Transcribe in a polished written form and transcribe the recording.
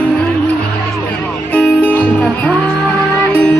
Czy ta pani